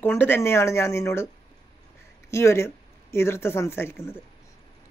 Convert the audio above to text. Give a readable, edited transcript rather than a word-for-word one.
കൊണ്ട് തന്നെയാണ് ഞാൻ നിന്നോട് ഈ ഒരു എതിർത്ത് സംസാരിക്കുന്നത്.